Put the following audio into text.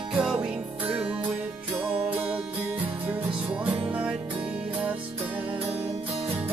Going through withdrawal of you through this one night we have spent.